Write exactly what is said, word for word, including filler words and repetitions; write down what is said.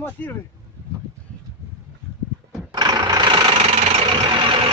No sirve.